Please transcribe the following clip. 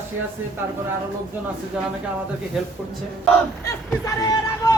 আছে, তারপরে আরো লোকজন আছে যারা নাকি আমাদেরকে হেল্প করছে।